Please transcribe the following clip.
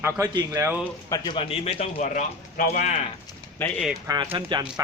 เอาเข้าจริงแล้วปัจจุบันนี้ไม่ต้องหัวเราะ เพราะว่านายเอกพาท่านจันทร์